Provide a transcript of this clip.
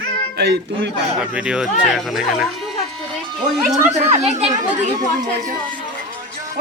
এই তুমি। Short video হচ্ছে এখন এখানে।